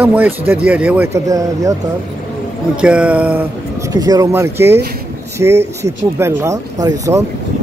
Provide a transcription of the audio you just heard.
Moi, c'est ديالي هو. Donc, ce que j'ai remarqué, c'est ces poubelles-là, par exemple.